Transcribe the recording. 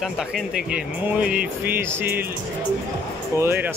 Tanta gente que es muy difícil poder hacer.